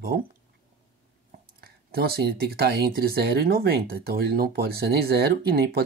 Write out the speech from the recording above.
Bom? Então, assim, ele tem que estar entre 0 e 90. Então, ele não pode ser nem 0 e nem pode